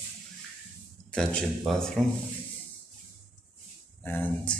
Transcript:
Attached bathroom and.